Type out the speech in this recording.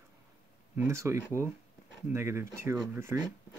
And this will equal negative 2 over 3.